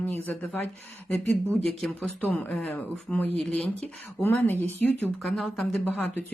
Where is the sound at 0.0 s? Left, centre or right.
Left.